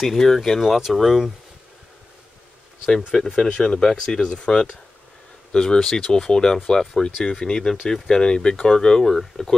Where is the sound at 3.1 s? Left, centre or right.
Centre.